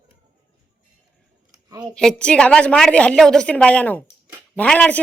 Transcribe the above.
ಹೆಚ್ಚಿಗೆ ಅವಾಜ್ ಮಾಡ್ದಿ ಹಲ್ಲೆ ಉದುರ್ಸ್ತೀನಿ ಬಾಯ. ನಾವು ಭಾಳ ನಡ್ಸಿ.